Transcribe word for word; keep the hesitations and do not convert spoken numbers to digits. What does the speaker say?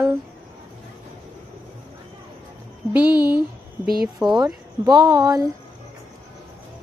B, B for ball.